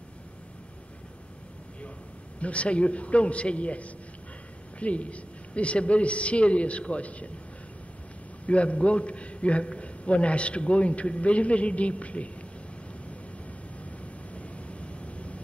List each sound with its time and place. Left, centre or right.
2.4 s a man's voice: left
8.5 s a man's voice: left
14.3 s vehicle: left